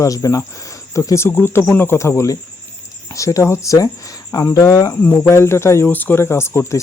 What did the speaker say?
আসবে না। তো কিছু গুরুত্বপূর্ণ কথা বলি, সেটা হচ্ছে আমরা mobile data use করে কাজ করতেছি।